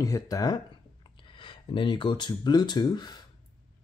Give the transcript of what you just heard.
You hit that, and then you go to Bluetooth.